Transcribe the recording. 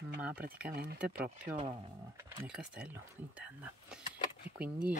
Ma praticamente proprio nel castello, in tenda. E quindi.